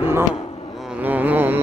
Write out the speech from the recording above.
Non, non, non, non.